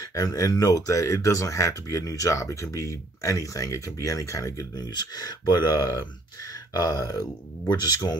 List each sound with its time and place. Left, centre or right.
0.1 s speech: left
7.7 s speech: left